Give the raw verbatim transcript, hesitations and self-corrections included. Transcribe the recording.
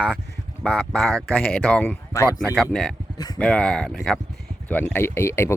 ปลาปลากระแหทองทอดนะครับเนี่ยเออนะครับ ส่วนไอไอไอพวก